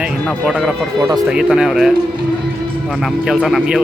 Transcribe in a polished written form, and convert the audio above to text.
ಇನ್ನು photographer photos ತೆಗಿತಾನೆ ಅವ್ರೆ. ನಮ್ಮ ಕೆಲಸ ನಮಗೆ.